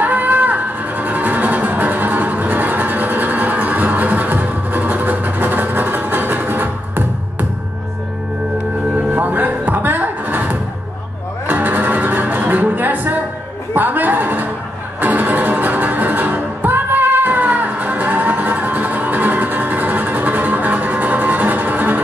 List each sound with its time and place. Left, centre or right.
0.0 s music: right
9.1 s music: right
13.7 s a sound: right
15.0 s music: right